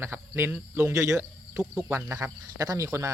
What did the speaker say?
นะครับ เน้นลงเยอะๆทุกๆวันนะครับ และถ้ามีคนมา